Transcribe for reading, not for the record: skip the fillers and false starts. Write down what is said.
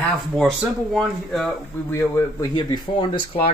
Have more simple one. We were here before on this clock.